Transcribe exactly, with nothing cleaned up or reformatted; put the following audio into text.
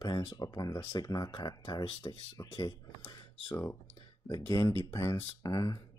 Depends upon the signal characteristics. Okay, so the gain depends on